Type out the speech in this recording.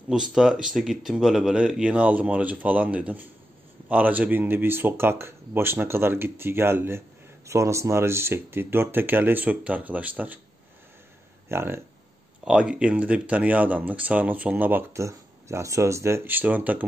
Usta işte gittim böyle böyle yeni aldım aracı falan dedim. Araca bindi, bir sokak başına kadar gitti geldi. Sonrasında aracı çekti. Dört tekerleği söktü arkadaşlar. Yani elinde de bir tane yağdanlık, sağına soluna baktı. Yani sözde işte ön takım.